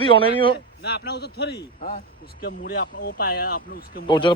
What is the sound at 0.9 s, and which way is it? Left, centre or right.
Speech, left.